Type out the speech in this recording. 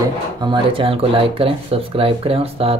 हमारे चैनल को लाइक करें, सब्सक्राइब करें और साथ।